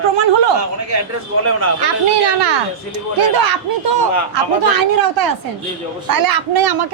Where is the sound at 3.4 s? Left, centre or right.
Right.